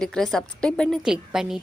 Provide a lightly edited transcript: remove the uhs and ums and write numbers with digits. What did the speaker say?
இருக்கிற சப்ஸ்கிரைப் பட்டனை கிளிக் பண்ணி.